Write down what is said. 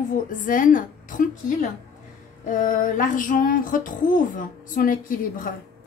Nouveau zen, tranquille. L'argent retrouve son équilibre.